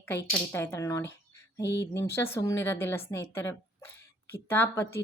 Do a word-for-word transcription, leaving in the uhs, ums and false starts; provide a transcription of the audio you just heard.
ಕೈ ಕಡಿತಾ ಇದ್ದಾಳೆ ನೋಡಿ. ಐದು ನಿಮಿಷ ಸುಮ್ಮನಿರೋದಿಲ್ಲ ಸ್ನೇಹಿತರೆ, ಕಿತಾಪತಿ.